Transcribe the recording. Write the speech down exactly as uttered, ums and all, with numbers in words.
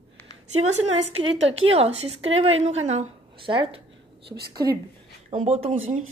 Se você não é inscrito aqui, ó, se inscreva aí no canal, certo? Subscribe. É um botãozinho.